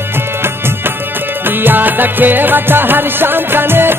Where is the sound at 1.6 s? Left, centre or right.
Right.